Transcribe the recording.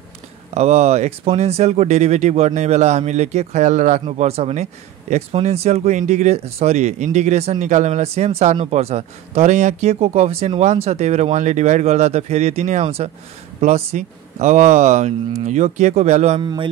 अब एक्सपोनेन्सियलको डेरिभेटिभ गर्ने बेला हामीले के ख्याल राख्नुपर्छ भने एक्सपोनेन्सियलको इन्टिग्रेसन निकाल्ने बेला सेम सार्नुपर्छ, तर यहाँ के को कोएफिसिएन्ट 1 छ, त्यही भएर 1ले डिभाइड गर्दा त फेरि यति नै आउँछ, प्लस सी। अब यो के को भ्यालु मैले।